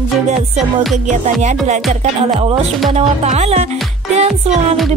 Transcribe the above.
Juga semua kegiatannya dilancarkan oleh Allah Subhanahu wa Ta'ala dan selalu.